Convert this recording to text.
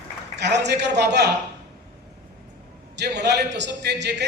कारंजेकर बाबा जे म्हणाले तसं ते जे काही.